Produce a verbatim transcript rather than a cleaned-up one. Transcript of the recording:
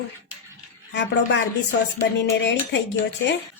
આપણો Barbie sauce બનીને ready થઈ ગયો છે.